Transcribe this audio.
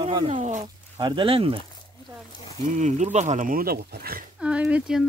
O. Kardelen mi? Dur bakalım onu da koparak. Aa, evet yanına.